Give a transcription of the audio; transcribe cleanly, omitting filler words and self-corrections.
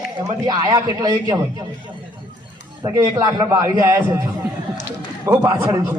એમાંથી આયા કેટલા એ કેમ? તો કે 1,22,000 આયા છે, બહુ પાછળ છે.